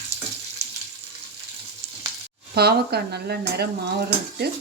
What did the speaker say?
பாவக்காய் நல்லா நிறம் மாற விட்டு.